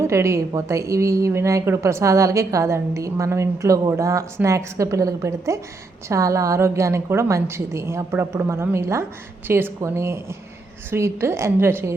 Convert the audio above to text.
Ready అయిపోతాయి. ఇవి వినాయకుడు ప్రసాదాలకే కాదండి, మనం ఇంట్లో కూడా స్నాక్స్గా పిల్లలకి పెడితే చాలా ఆరోగ్యానికి కూడా మంచిది. అప్పుడప్పుడు మనం ఇలా చేసుకొని స్వీట్ ఎంజాయ్ చేయొచ్చు.